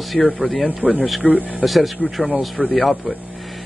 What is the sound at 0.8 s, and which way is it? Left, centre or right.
Speech, right.